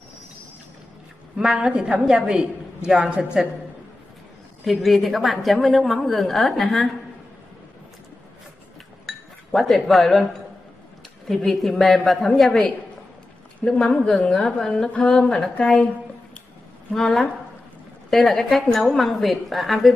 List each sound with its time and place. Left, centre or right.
1.4 s a woman's voice: centre
4.6 s a woman's voice: centre
9.0 s clink: centre
11.2 s a woman's voice: centre
16.9 s a woman's voice: centre